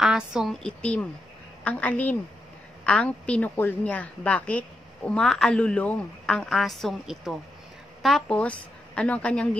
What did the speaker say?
Asong itim. Ang alin? Ang pinukol niya. Bakit? Umaalulong ang asong ito. Tapos, ano ang kanyang